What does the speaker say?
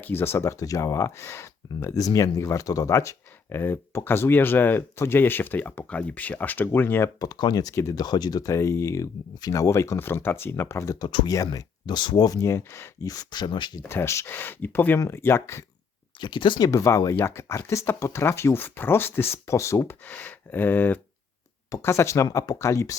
Jakich zasadach to działa, zmiennych warto dodać, pokazuje, że to dzieje się w tej apokalipsie, a szczególnie pod koniec, kiedy dochodzi do tej finałowej konfrontacji, naprawdę to czujemy, dosłownie i w przenośni też. I powiem, jakie to jest niebywałe, jak artysta potrafił w prosty sposób pokazać nam apokalipsę.